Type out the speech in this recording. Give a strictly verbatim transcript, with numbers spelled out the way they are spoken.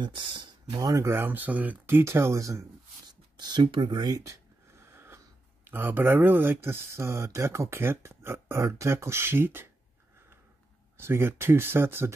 It's monogram, so the detail isn't super great. Uh, but I really like this uh, decal kit, uh, or decal sheet. So you get two sets of